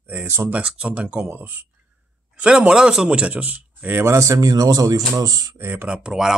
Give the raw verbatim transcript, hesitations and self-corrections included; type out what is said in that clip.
eh, son tan, son tan cómodos. Estoy enamorado de estos muchachos. Eh, van a ser mis nuevos audífonos eh, para probar.